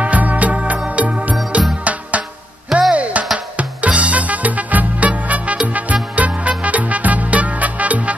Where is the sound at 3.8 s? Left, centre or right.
Right.